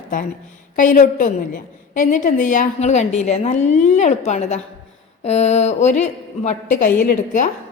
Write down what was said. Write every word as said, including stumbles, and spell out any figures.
കയ്യിലൊട്ടൊന്നുമില്ല. എന്നിട്ട് എന്ത് ചെയ്യുക, നിങ്ങൾ കണ്ടില്ലേ, നല്ല എളുപ്പമാണിതാ. ഒരു വട്ട് കയ്യിലെടുക്കുക.